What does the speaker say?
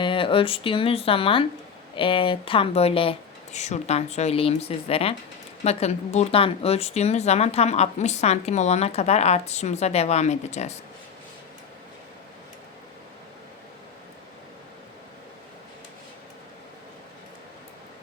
Ölçtüğümüz zaman tam böyle şuradan söyleyeyim sizlere. Bakın buradan ölçtüğümüz zaman tam 60 santim olana kadar artışımıza devam edeceğiz.